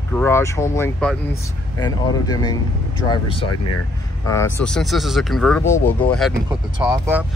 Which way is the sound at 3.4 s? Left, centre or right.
Left.